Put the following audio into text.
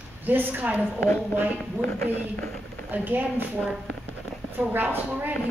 This kind of all white would be, again, for Ralph Lauren. He